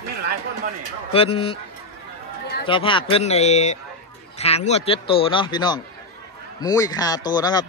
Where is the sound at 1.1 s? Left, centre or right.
Centre.